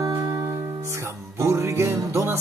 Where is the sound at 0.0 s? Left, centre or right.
Right.